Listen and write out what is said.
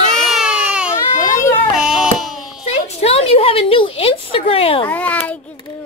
Sage, tell them you have a new Instagram.